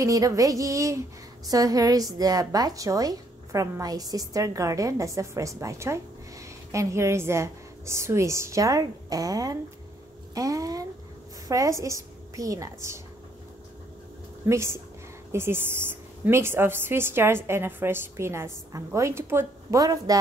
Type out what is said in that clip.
We need a veggie. So here is the batchoy from my sister garden. That's the fresh batchoy. And here is the Swiss chard and fresh spinach. Mix. This is mix of Swiss chard and a fresh spinach. I'm going to put both of